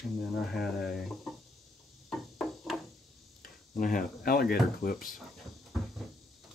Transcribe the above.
And then I have alligator clips.